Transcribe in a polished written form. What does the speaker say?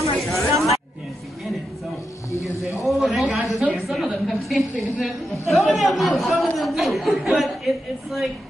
Dancing in it. So you can say, oh, that guy just Some of them have dancing in it. Some of them do, some of them do. But it's like.